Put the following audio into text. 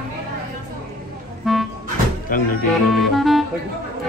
गांनै दैयाव।